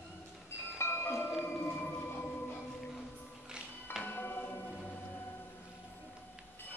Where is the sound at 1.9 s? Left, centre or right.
Left.